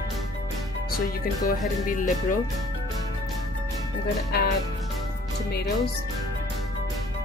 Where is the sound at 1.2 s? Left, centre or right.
Left.